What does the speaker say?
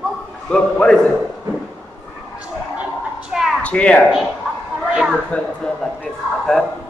Book. What is it? It's a chair. Chair. It's a It will turn like this, okay?